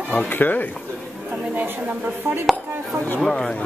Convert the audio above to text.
Okay. Combination number 40, be careful. Mine.